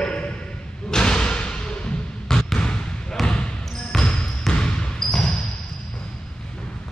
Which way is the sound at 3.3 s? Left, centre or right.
Centre.